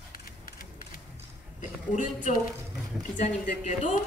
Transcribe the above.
네, 오른쪽 기자님들께도.